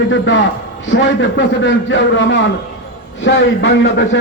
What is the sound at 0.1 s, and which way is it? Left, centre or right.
A man's voice, left.